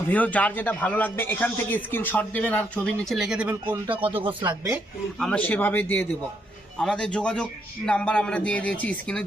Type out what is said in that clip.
Viewers, যার যেটা ভালো লাগবে এখান থেকে স্ক্রিনশট দেবেন আর ছবির নিচে লিখে দেবেন কোনটা কত গজ লাগবে, আমরা সেভাবে দিয়ে দেবো। আমাদের যোগাযোগ নাম্বার আমরা দিয়ে দিয়েছি স্ক্রিনে।